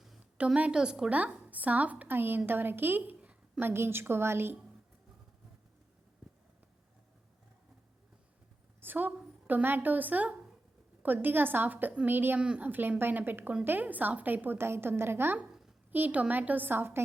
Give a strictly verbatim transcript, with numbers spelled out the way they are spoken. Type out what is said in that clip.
Tomatoes కూడా soft అయ్యేంతవరకు మగ్గించుకోవాలి. So tomatoes కొద్దిగా soft, medium flame పైన పెట్టుకుంటే సాఫ్ట్ అయిపోతాయి తొందరగా. ఈ టొమాటోస్ సాఫ్ట్.